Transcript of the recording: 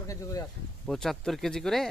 75 KG করে।